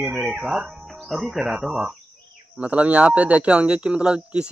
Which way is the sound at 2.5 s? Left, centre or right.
Right.